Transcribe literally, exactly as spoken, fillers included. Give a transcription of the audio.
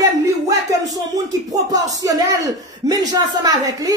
M, li wè ke m son moun ki pwopòsyonèl, menm jan ansanm avèk li.